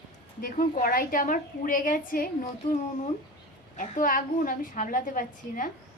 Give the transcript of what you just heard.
দেখুন কড়াইটা আমার পুড়ে গেছে, নতুন উনুন, এত আগুন আমি সামলাতে পারছি না।